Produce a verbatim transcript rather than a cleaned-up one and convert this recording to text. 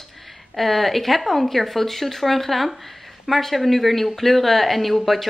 Uh, ik heb al een keer een fotoshoot voor hen gedaan. Maar ze hebben nu weer nieuwe kleuren en nieuwe badjas.